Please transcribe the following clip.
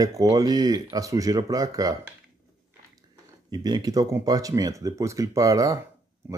Recolhe a sujeira para cá. E bem aqui está o compartimento. Depois que ele parar,